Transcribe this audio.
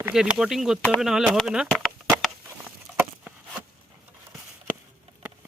একে রিপোর্টিং করতে হবে, না হলে হবে না।